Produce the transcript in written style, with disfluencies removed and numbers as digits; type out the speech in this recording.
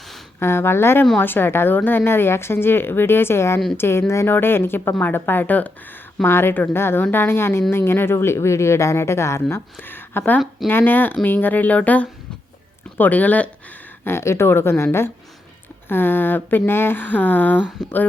വളരെ മോശമായിട്ട്. അതുകൊണ്ട് തന്നെ റിയാക്ഷൻ വീഡിയോ ചെയ്യുന്നതിനോടെ എനിക്കിപ്പം മടുപ്പായിട്ട് മാറിയിട്ടുണ്ട്. അതുകൊണ്ടാണ് ഞാൻ ഇന്ന് ഇങ്ങനെ ഒരു വീഡിയോ ഇടാനായിട്ട് കാരണം. അപ്പം ഞാൻ മീൻകറിയിലോട്ട് പൊടികൾ ഇട്ട് കൊടുക്കുന്നുണ്ട്. പിന്നെ ഒരു